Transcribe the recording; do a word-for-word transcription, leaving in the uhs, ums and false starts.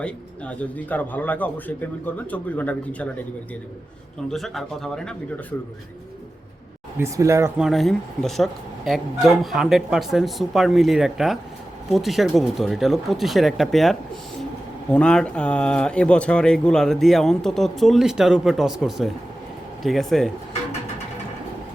ভাই, যদি কারো ভালো লাগে অবশ্যই পেমেন্ট করবেন, চব্বিশ ঘন্টা ভিতরে ইনশাল্লাহ ডেলিভারি দিয়ে দেবো। চলুন দর্শক, আর কথা বাড়ে না, ভিডিওটা শুরু করে দিই। বিসমিল্লাহির রহমানির রহিম। দর্শক, একদম hundred percent super মিলির একটা পঁচিশের কবুতর, এটা হলো পঁচিশের একটা পেয়ার। ওনার এবছর এগুলার দিয়ে অন্তত চল্লিশটার উপরে টস করছে, ঠিক আছে।